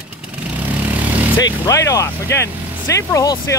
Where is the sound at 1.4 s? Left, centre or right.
Left.